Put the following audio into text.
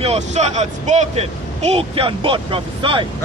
Yahawashi had spoken, who can but prophesy?